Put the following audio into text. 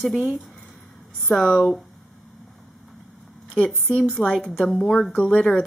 To be. So it seems like the more glitter